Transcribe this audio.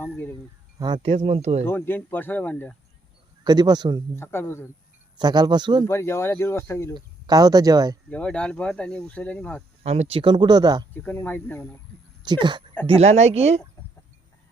काम केलं मी. हा, तेच म्हणतोय. दोन तीन परसोड्या बांधल्या. कधीपासून? सकाळपासून. सकाळपासून? दुपारी जेवायला 1:30 वाजता गेलो. काय होता जेवाय? जेव्हा डाल भात आणि उसळ आणि भात. आणि मग चिकन कुठं होता? चिकन माहित नाही मला. चिकन दिला नाही की?